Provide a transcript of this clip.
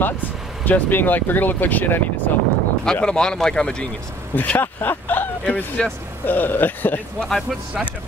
Months just being like, they're gonna look like shit, I need to sell them. I put them on, I'm like, I'm a genius. It was just, it's what I put such a